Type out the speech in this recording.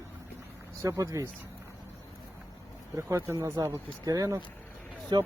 Все по 200. Приходьте на Заболотівський ринок. Все.